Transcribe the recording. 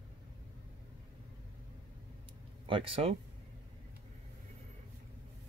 Like so.